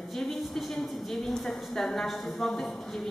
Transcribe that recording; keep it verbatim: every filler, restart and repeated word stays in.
dziewięć tysięcy dziewięćset czternaście złotych.